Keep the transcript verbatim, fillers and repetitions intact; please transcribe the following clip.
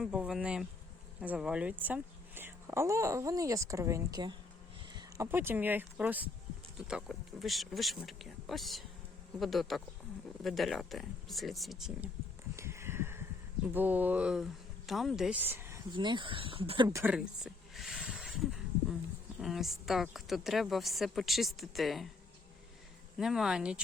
Бо вони завалюються. Але вони яскравенькі. А потім я їх просто так от виш, вишмирки. Ось буду так видаляти після цвітіння. Бо там десь в них барбариси. Ось так, то треба все почистити. Нема нічого.